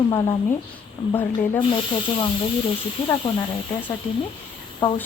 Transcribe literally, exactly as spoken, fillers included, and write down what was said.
तुम्हाला मी भरलेलं मेथ्याचे वांगं ही रेसिपी दाखवणार आहे. त्यासाठी मी पाऊस.